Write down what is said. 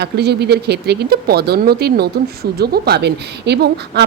চাকরিজীবীদের ক্ষেত্রে কিন্তু পদোন্নতির নতুন সুযোগও পাবেন এবং।